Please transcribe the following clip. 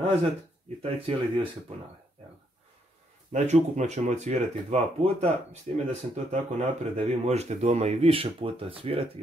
Nazad i taj cijeli dio se ponavlja. Evo ga. Znači ukupno ćemo odsvirati dva puta, s time da sam to tako napravio da vi možete doma i više puta odsvirati.